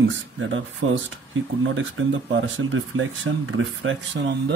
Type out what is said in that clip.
That are, first, he could not explain the partial reflection refraction on the